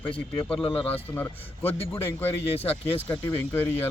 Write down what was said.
చెప్పేసి పేపర్లలో రాస్తున్నారు. కొద్దిగా కూడా ఎంక్వైరీ చేసి ఆ కేసు కట్టి ఎంక్వైరీ చేయాలి.